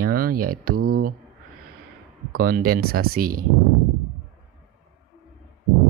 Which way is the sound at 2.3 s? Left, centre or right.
Right.